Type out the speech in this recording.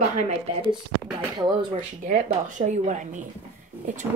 Behind my bed is my pillow is where she did it, but I'll show you what I mean. It's